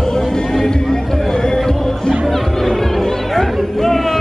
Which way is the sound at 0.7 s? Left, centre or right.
Left.